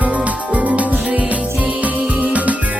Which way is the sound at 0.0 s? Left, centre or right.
Right.